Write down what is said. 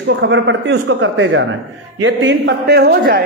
जिसको खबर पड़ती है उसको करते जाना है। ये 3 पत्ते हो जाए।